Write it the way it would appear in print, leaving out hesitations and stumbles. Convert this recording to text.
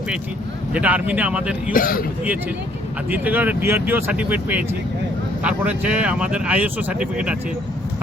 পেয়েছি, যেটা আর্মিনে আমাদের ইউজ দিয়েছে। আর দ্বিতীয় ডিআরডিও সার্টিফিকেট পেয়েছি। তারপরে হচ্ছে আমাদের আইএসও সার্টিফিকেট আছে।